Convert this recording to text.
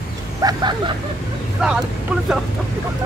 साले पुलिस।